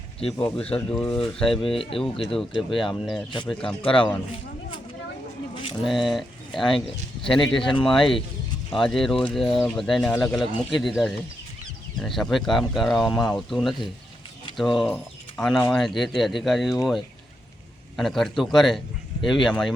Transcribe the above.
Chief officer સાહેબે એવું કીધું કે ભાઈ, અમને સફાઈ કામ કરાવવાનું અને અહીં સેનિટેશનમાં આવી આજે રોજ બધાને અલગ અલગ મૂકી દીધા છે અને સફાઈ કામ કરાવવામાં આવતું નથી. તો આના વાંહે જે તે અધિકારી હોય અને ઘટતું કરે એવી અમારી.